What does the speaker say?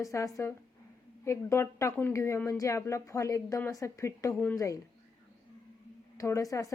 असं एक डॉट टाकून घेऊया, म्हणजे आपला फॉल एकदम असा फिट्ट होऊन जाईल. थोडंसं असं.